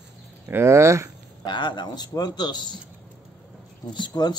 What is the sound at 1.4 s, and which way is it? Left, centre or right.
A man's voice, left.